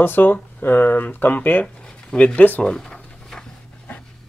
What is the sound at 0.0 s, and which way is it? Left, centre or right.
Speech, left.